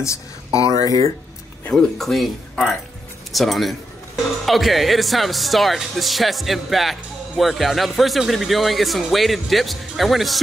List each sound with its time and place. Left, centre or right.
0.0 s speech: left
1.7 s speech: centre